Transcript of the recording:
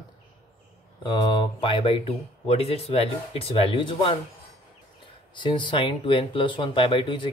Pi by 2, what is its value? Its value is 1. Since sine 2n plus 1 pi by 2 is